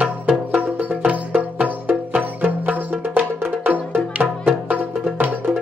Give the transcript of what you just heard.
(no speech)